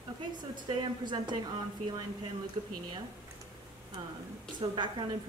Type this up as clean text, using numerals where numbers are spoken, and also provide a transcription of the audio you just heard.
Okay, so today I'm presenting on feline panleukopenia. So background.